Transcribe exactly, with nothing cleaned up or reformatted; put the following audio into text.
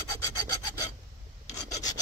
(no speech)